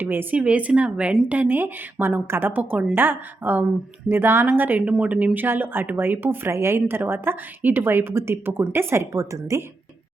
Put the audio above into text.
వేసిన వెంటనే మనం కదపకుండా నిదానంగా 2-3 నిమిషాలు అటువైపు ఫ్రై అయిన తర్వాత ఇటువైపుకు తిప్పుకుంటే సరిపోతుంది.